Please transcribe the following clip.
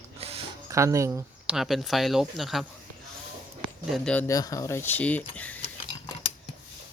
ขาหนึ่งมาเป็นไฟลบนะครับ เดี๋ยวเดี๋ยวเดี๋ยวเอาอะไรชี้